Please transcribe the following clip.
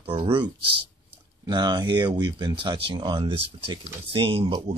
Roots. Now here we've been touching on this particular theme, but we're